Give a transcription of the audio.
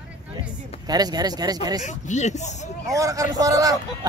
Garis, garis, garis, garis. Yes. Orang karena suara lah.